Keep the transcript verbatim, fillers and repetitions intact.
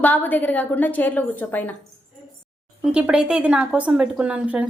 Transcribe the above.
బాబు దగ్గర కాకుండా చైర్లో కూర్చో పైన. ఇంక ఇప్పుడైతే ఇది నా కోసం పెట్టుకున్నాను ఫ్రెండ్స్.